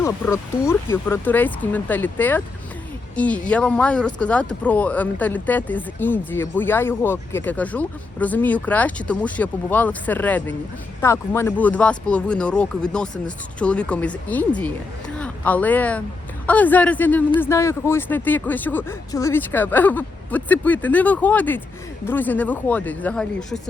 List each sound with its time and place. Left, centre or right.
0.7 s speech: centre